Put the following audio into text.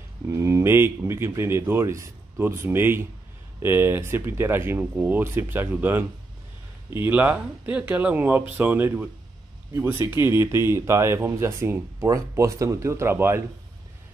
MEI, microempreendedores, todos MEI, sempre interagindo um com o outro, sempre se ajudando. E lá tem aquela uma opção, né, de você querer ter, tá, vamos dizer assim, postando o teu trabalho.